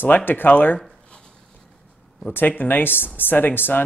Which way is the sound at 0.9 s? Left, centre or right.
Left.